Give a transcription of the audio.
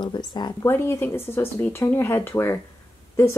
Little bit sad. What do you think this is supposed to be? Turn your head to where this